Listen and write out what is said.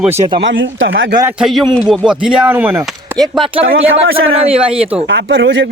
પડશે તમારે. હું તમારા ઘરાક થઈ ગયો, હું બોધી લેવાનું મને. એક બાટલામાં બે બાટલા તમને ખબર છે ને? બનાવી એવા એ તો. આપણે રોજ એક.